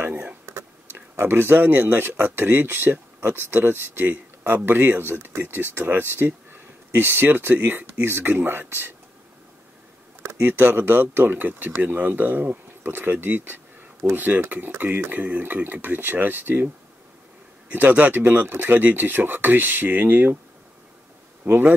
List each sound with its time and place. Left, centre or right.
0.0 s a sound: right
0.5 s a sound: right
2.2 s speech: right
4.0 s speech: right
10.4 s speech: right
21.5 s speech: right